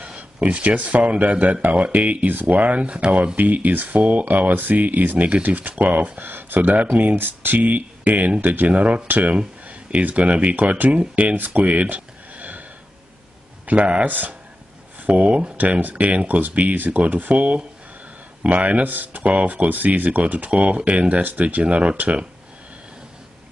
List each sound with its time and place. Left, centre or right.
0.0 s speech: right
7.2 s speech: right
9.4 s speech: right
13.7 s speech: right
14.0 s speech: right
21.2 s speech: right